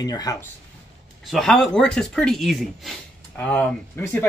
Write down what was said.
In your house. So how it works is pretty easy. Let me see if I